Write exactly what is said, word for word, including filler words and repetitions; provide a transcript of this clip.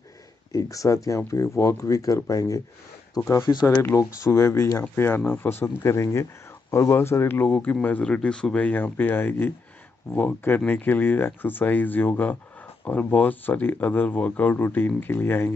एक साथ यहाँ पे वॉक भी कर पाएंगे। तो काफ़ी सारे लोग सुबह भी यहाँ पे आना पसंद करेंगे और बहुत सारे लोगों की मेजोरिटी सुबह यहाँ पे आएगी वॉक करने के लिए, एक्सरसाइज, योगा और बहुत सारी other workout routine के लिए आएंगे।